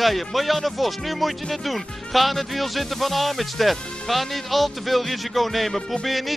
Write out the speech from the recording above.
Rijden. Marianne Vos, nu moet je het doen. Ga aan het wiel zitten van Armitstead. Ga niet al te veel risico nemen. Probeer niet.